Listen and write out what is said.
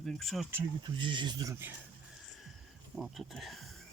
Jeden krzaczek i tu gdzieś jest drugi. O, tutaj.